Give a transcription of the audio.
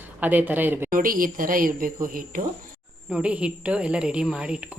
ಅದೇ ಥರ ಇರಬೇಕು. ನೋಡಿ, ಈ ಥರ ಇರಬೇಕು ಹಿಟ್ಟು. ನೋಡಿ, ಹಿಟ್ಟು ಎಲ್ಲ ರೆಡಿ ಮಾಡಿ ಇಟ್ಕೊಂಡು.